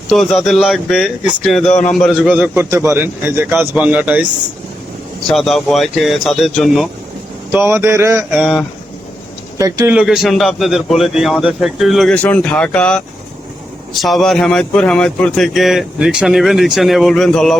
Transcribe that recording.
তো যাদের লাগবে স্ক্রিনে দেওয়া নাম্বারে যোগাযোগ করতে পারেন। এই যে কাঁচ ভাঙ্গা টাইলস, সাদা হোয়াইট ছাদের জন্য। তো আমাদের ফ্যাক্টরি লোকেশনটা আপনাদের বলে দিই। আমাদের ফ্যাক্টরি লোকেশন ঢাকা সাভার হেমায়তপুর। হেমায়তপুর থেকে রিক্সা নেবেন, রিক্সা নিয়ে বলবেন ধল্লা।